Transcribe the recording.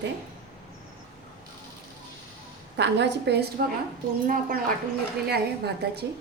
तांदळाची पेस्ट बघा पूर्ण आपण वाटून घेतलेली आहे भाताची.